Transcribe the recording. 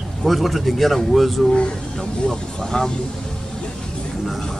Kwa hiyo tulikuwa tunajengeana uwezo wa kutambua, kufahamu na